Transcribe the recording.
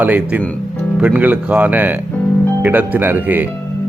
ஆலயத்தின் பெண்களுக்கான இடத்தின் அருகே.